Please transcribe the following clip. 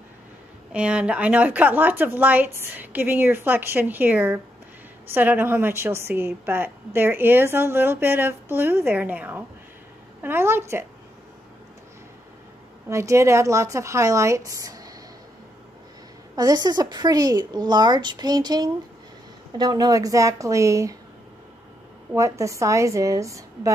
And I know I've got lots of lights giving you reflection here, so I don't know how much you'll see, but there is a little bit of blue there now, and I liked it. And I did add lots of highlights. Now, this is a pretty large painting. I don't know exactly what the size is, but